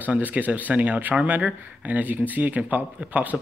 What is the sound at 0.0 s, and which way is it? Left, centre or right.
A man's voice, right.